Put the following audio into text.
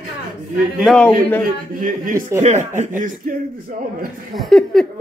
No, no. He scared his owner.